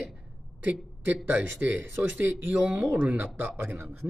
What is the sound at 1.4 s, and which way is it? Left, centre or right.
Speech, right.